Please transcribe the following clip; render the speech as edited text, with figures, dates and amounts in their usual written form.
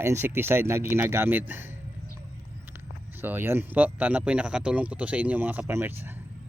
Insecticide na ginagamit. So yan po, sana po nakakatulong po to sa inyo, mga ka-farmers.